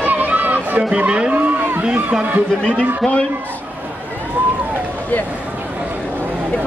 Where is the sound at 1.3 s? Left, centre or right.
Right.